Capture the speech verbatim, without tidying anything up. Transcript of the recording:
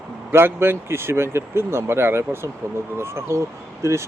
BRAC bank কৃষি ব্যাংকের pin নাম্বারে আড়াই পার্সেন্ট প্রণোদনা সহ তিরিশ।